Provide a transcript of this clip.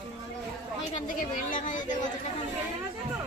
এখান থেকে বেলডাঙা যেতে কত টাকা?